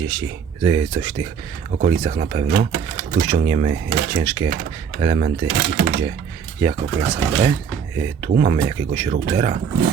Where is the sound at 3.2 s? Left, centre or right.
Centre.